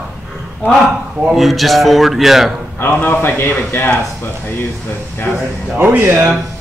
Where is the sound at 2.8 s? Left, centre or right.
Left.